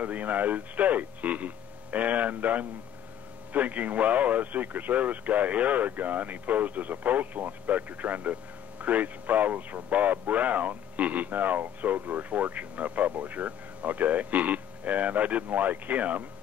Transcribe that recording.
Of the United States. Mm-hmm. And I'm thinking, well, a Secret Service guy, Aragon, he posed as a postal inspector trying to create some problems for Bob Brown, now Soldier of Fortune publisher, okay? Mm-hmm. And I didn't like him.